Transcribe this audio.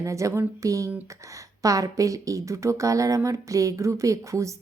না। যেমন pink, purple, এই দুটো কালার আমার প্লে গ্রুপে।